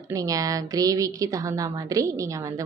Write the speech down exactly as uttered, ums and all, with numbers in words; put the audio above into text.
நீங்கள் கிரேவிக்கு தகுந்த மாதிரி நீங்கள் வந்து.